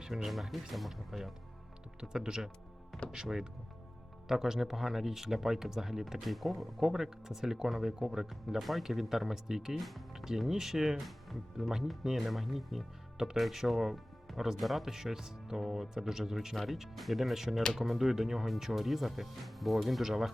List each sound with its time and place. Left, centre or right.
0.1 s speech: centre
2.0 s speech: right
2.9 s speech: centre
4.3 s speech: centre
6.2 s speech: centre
6.8 s speech: centre
9.7 s speech: centre
11.0 s speech: centre